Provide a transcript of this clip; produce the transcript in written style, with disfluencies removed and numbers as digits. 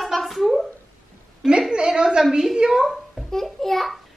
Was machst du? Mitten in unserem Video? Ja.